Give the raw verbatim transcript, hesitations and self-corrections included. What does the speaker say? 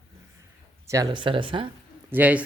ચાલો, સરસ. હા, જય.